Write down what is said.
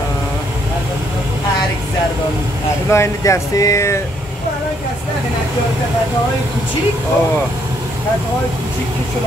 Arik zardoli. Shular endi dasti Bu الان کسلت نجاری قطعه های کوچیک. قطعه های کوچیک که.